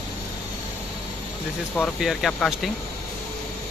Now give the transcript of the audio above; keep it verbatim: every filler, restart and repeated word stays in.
This is for pier cap casting.